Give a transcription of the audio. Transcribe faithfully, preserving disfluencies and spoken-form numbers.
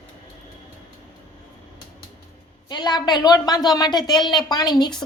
પહેલાં આપણે લોટ બાંધવા માટે તેલને પાણી મિક્સ.